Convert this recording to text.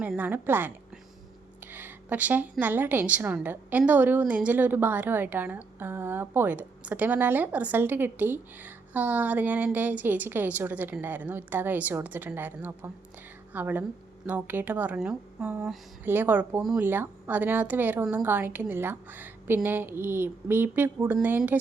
എന്നാണ് പ്ലാൻ. പക്ഷേ നല്ല ടെൻഷനുണ്ട്. എന്തോ ഒരു നെഞ്ചിലൊരു ഭാരമായിട്ടാണ് പോയത്. സത്യം പറഞ്ഞാൽ റിസൾട്ട് കിട്ടി. അത് ഞാൻ എൻ്റെ ചേച്ചിക്ക് അയച്ചു കൊടുത്തിട്ടുണ്ടായിരുന്നു, ഇത്താക്ക് അയച്ചു കൊടുത്തിട്ടുണ്ടായിരുന്നു. അപ്പം അവളും നോക്കിയിട്ട് പറഞ്ഞു വലിയ കുഴപ്പമൊന്നുമില്ല, അതിനകത്ത് വേറെ ഒന്നും കാണിക്കുന്നില്ല. പിന്നെ ഈ BP കൂടുന്നതിൻ്റെ.